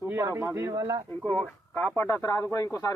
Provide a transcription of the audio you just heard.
దీనివల్ల ఇంకో కాపాడ్డ తర్వాత కూడా ఇంకోసారి.